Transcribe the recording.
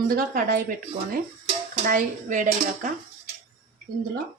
ముందుగా కడాయి పెట్టుకొని, కడాయి వేడయ్యాక ఇందులో